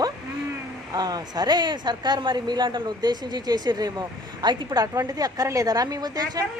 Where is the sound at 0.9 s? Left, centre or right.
Right.